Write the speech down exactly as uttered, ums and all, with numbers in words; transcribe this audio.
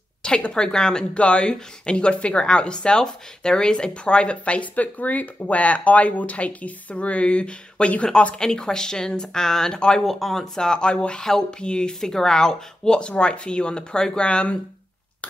take the program and go, and you've got to figure it out yourself. There is a private Facebook group where I will take you through, where you can ask any questions and I will answer. I will help you figure out what's right for you on the program.